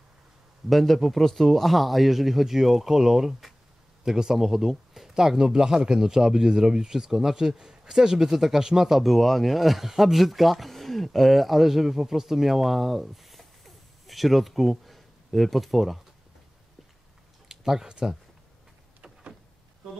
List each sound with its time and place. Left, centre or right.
0.7 s speech: centre
17.5 s a sound: centre
17.8 s speech: right